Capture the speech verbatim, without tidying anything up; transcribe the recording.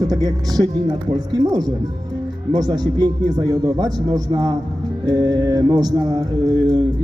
To tak jak trzy dni nad polskim morzem. Można się pięknie zajodować, można, e, można e,